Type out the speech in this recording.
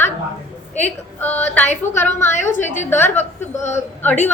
એક તાઇફો કરવામાં આવ્યો છે જે દર વખત 2.5.